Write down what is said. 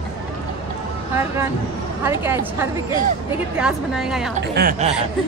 हर run, हर catch, हर wicket एक इतिहास बनाएगा यहाँ पे।